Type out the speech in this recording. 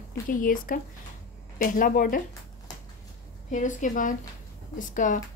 ठीक है, ये इसका पहला बॉर्डर। फिर उसके बाद इसका।